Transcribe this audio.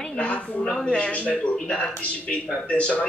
Lahat po ng measures na ito, ina-anticipate natin sa.